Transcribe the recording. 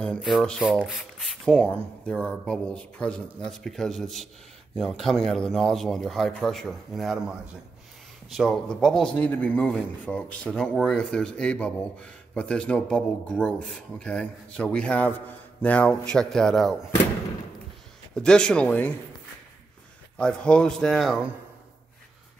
In an aerosol form, there are bubbles present. That's because it's, you know, coming out of the nozzle under high pressure and atomizing. So the bubbles need to be moving, folks. So don't worry if there's a bubble, but there's no bubble growth, okay? So we have now checked that out. Additionally, I've hosed down